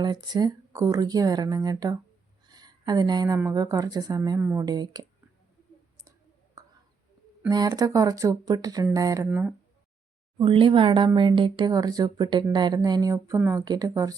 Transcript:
തിളച്ച് കുറുകി വരണം കേട്ടോ. അതിനായി നമുക്ക് കുറച്ച് സമയം മൂടി വയ്ക്കാം. നേരത്തെ കുറച്ച് ഉപ്പിട്ടിട്ടുണ്ടായിരുന്നു. ഉള്ളി വാടാൻ വേണ്ടിയിട്ട് കുറച്ച് ഉപ്പിട്ടിട്ടുണ്ടായിരുന്നു. ഇനി ഉപ്പ് നോക്കിയിട്ട് കുറച്ച്.